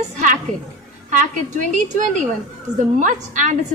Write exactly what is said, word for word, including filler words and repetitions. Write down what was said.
Hackett. Hackett twenty twenty-one is the much anticipated.